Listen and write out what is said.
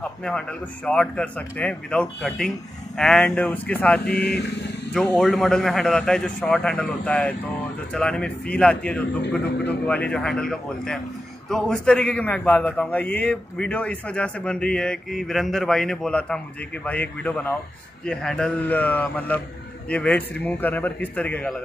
अपने हैंडल को शॉर्ट कर सकते हैं without cutting. And उसके साथ ही जो ओल्ड मॉडल में हैंडल आता है, जो शॉर्ट हैंडल होता है, तो जो चलाने में फील आती है, जो दुग दुग दुग वाली जो हैंडल का बोलते हैं, तो उस तरीके की मैं एक बात बताऊंगा। ये वीडियो इस वजह से बन रही है कि वीरेंद्र भाई ने बोला था मुझे कि भाई एक वीडियो बनाओ, ये हैंडल मतलब ये वेट्स रिमूव करने पर किस तरीके का लग।